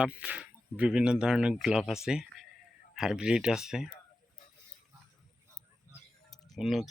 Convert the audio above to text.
বিভিন্ন ধরনের গোলাপ আছে, হাইব্রিড আছে, উন্নত।